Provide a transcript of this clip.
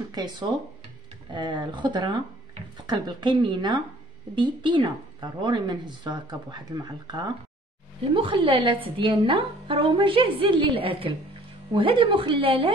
نقيسو الخضرة في قلب القنينه بيدينا، ضروري ما نهزو هكا بواحد المعلقة. المخللات ديالنا راهما جاهزين للأكل، وهاد المخللات.